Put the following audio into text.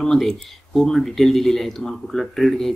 मध्ये पूर्ण डिटेल दिलेली आहे. तुम्हाला कुठला ट्रेड घ्यायचा.